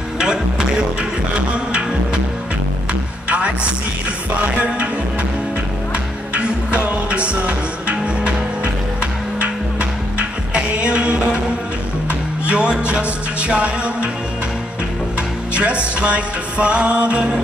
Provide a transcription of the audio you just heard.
What will become? I see the fire you call the sun. Amber, you're just a child, dressed like the father.